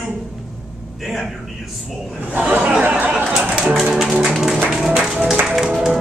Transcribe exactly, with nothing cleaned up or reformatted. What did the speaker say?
Damn, your knee is swollen.